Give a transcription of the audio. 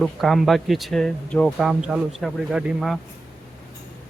થોડુંક કામ બાકી છે. જો કામ ચાલુ છે આપણી ગાડીમાં.